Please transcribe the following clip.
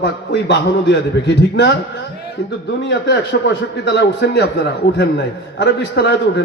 ওই বাহনও দিয়ে দেবে, কি ঠিক না? কিন্তু দুনিয়াতে 165 তলা উঠছেননি আপনারা? উঠেন নাই। আরে 20 তলায় তো উঠেন।